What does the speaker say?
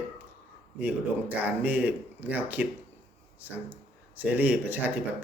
มีอุดมการณ์มีแนวคิด เสรีประชาธิปไตย